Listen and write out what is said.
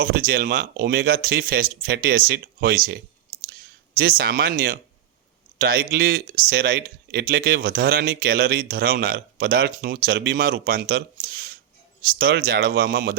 Soft જેલમાં ઓમેગા-3 fatty acid હોય છે, જે સામાન્ય ટ્રાઇગ્લિસેરાઇડ એટલે કે વધારાની કેલરી ધરાવનાર પદાર્થનું ચરબીમાં રૂપાંતર સ્તર જાળવવામાં મદદ.